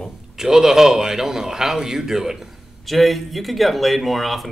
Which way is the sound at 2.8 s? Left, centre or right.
Centre.